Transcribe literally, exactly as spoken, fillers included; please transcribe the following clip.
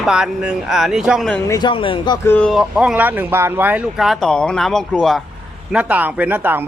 บานหนึ่งอ่านี่ช่องหนึ่งนี่ช่องหนึ่งก็คือห้องละหนึ่งบานไว้ให้ลูกค้าต่อห้องน้ำห้องครัว หน้าต่างเป็นหน้าต่าง